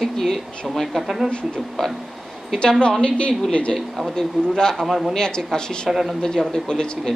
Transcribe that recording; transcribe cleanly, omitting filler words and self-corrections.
গিয়ে সময় কাটানোর সুযোগ পান। এটা আমরা অনেকেই ভুলে যাই। আমাদের গুরুরা, আমার মনে আছে কাশীশ্বরানন্দজি আমাদের বলেছিলেন।